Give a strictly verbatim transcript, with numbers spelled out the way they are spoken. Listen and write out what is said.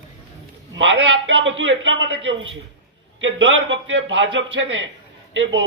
મારે આપણે આ બધું એટલા માટે કેવું છે કે દર વખતે ભાજપ છે ને એ બહુ.